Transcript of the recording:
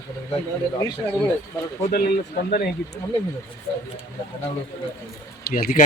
ಇಲಾಖೆಗಳೆಲ್ಲ ಹೋದಲ್ಲೆಲ್ಲ ಸ್ಪಂದನೆ ಹೇಗಿತ್ತು? ಒಳ್ಳೆದಿದೆ ಸರ್. ಜನಗಳು. ಈ ಅಧಿಕಾರಿ.